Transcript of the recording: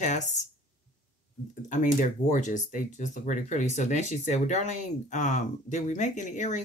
Chests. I mean, they're gorgeous. They just look really pretty. So then she said, well, Darlene, did we make any earrings?